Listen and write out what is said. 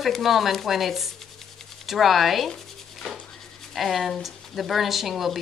Perfect moment when it's dry and the burnishing will be